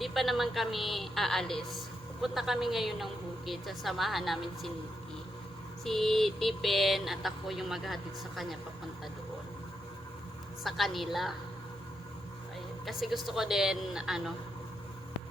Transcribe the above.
Di pa naman kami aalis. Pupunta kami ngayon ng bukid. Sasamahan namin si Nikki. Si Tipen at ako yung maghahatid sa kanya papunta doon. Sa kanila. Ayun. Kasi gusto ko din, ano,